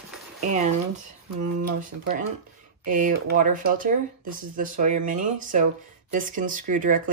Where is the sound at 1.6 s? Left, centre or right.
Right.